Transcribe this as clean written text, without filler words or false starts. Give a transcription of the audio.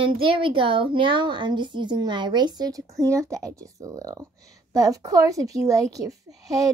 And there we go. Now I'm just using my eraser to clean up the edges a little. But of course, if you like your head